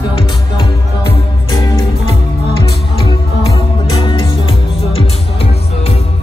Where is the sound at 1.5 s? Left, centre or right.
Centre.